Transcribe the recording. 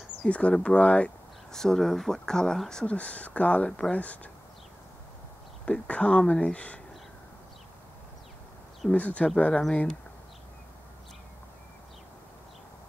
He's got a bright sort of, what colour? Sort of scarlet breast. Bit carminish. The mistletoe bird, I mean.